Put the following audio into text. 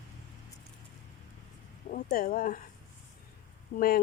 โอ้แต่ว่า แมง